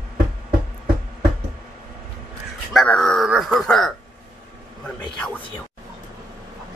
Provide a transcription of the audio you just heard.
I'm gonna make out with you.